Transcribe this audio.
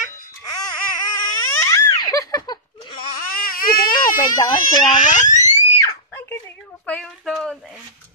Sige na, pagdaan si mama. Ay, kasi ko pa yung doon eh.